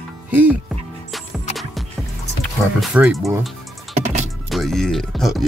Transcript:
Heat. Harbor Freight, boy. But yeah.